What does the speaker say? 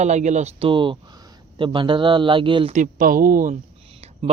लागेल असतो. त्या भंडारा लागेल ते पाहून.